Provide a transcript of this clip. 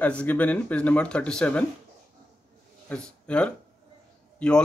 As given in page number 37. As here you all.